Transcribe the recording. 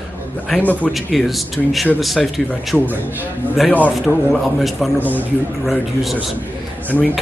The aim of which is to ensure the safety of our children. They are, after all, our most vulnerable road users. And we